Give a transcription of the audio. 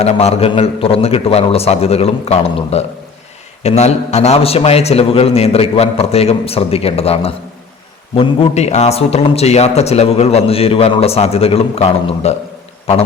മാർഗങ്ങൾ തുറന്നു കിട്ടുവാനുള്ള സാധ്യതകളും കാണുന്നുണ്ട്. എന്നാൽ അനാവശ്യമായ ചിലവുകൾ നിയന്ത്രിക്കുവാൻ പ്രത്യേകം ശ്രദ്ധിക്കേണ്ടതാണ്. മുൻകൂട്ടി ആസൂത്രണം ചെയ്യാത്ത ചിലവുകൾ വന്നു ചേരുവാനുള്ള സാധ്യതകളും കാണുന്നുണ്ട്. പണം.